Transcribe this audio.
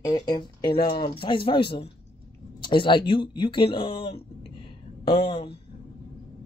And vice versa. It's like you can.